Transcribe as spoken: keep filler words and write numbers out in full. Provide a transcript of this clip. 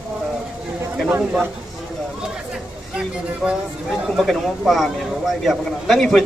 ꯀꯩꯅꯣꯒꯨꯝꯕ, ꯐꯤꯒꯨꯝꯕ, ꯐꯨꯔꯤꯠꯀꯨꯝꯕ ꯀꯩꯅꯣꯝꯃ ꯄꯥꯝꯃꯦꯕ, ꯋꯥꯏꯕ ꯌꯥꯕ ꯀꯅꯥ? ꯅꯪꯒꯤ ꯐꯨꯔꯤꯠ?